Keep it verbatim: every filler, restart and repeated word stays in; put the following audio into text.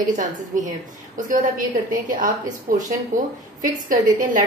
के चांसेस भी हैं। उसके बाद आप ये करते हैं कि आप इस पोर्शन को फिक्स कर देते हैं।